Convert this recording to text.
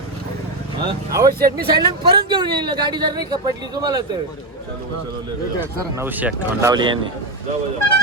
अहो शेटणी सांगितलं, परत घेऊन येईल ना गाडी जर नाही का पडली तुम्हाला तर. 951 लावली यांनी.